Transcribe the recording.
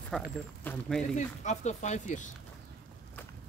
Father of Mary. This is after 5 years.